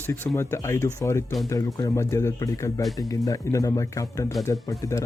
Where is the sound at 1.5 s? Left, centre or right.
Left.